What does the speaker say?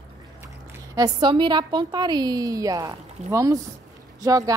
É só mirar a pontaria. Vamos jogar.